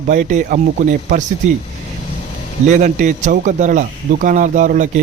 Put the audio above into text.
బయటే అమ్ముకునే పరిస్థితి, లేదంటే చౌక ధరల దుకాణదారులకే.